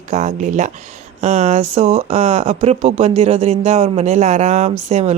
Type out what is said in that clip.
ಆಗಲಿಲ್ಲ. ಸೊ ಅಪರೂಪಕ್ಕೆ ಬಂದಿರೋದ್ರಿಂದ ಅವ್ರ ಮನೇಲಿ ಆರಾಮ್ಸೆ.